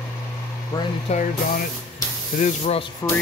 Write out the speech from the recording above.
Brand new tires on it. It is rust free.